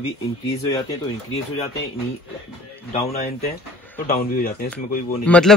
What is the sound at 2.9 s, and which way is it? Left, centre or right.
Speech, centre.